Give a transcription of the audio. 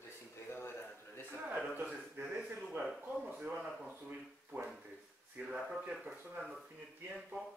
Desintegrado de la naturaleza. Claro, entonces, desde ese lugar, ¿cómo se van a construir puentes si la propia persona no tiene tiempo?